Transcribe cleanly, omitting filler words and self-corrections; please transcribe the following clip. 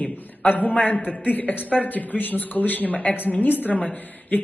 Аргументи тих експертів, включно з колишніми екс-міністрами, які